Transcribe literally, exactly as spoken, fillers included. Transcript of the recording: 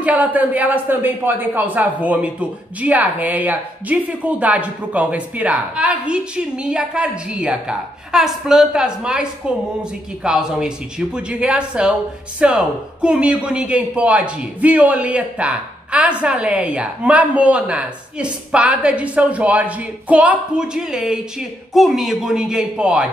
Ela também, elas também podem causar vômito, diarreia, dificuldade para o cão respirar, arritmia cardíaca. As plantas mais comuns e que causam esse tipo de reação são Comigo Ninguém Pode, Violeta, Azaleia, Mamonas, Espada de São Jorge, Copo de Leite, Comigo Ninguém Pode.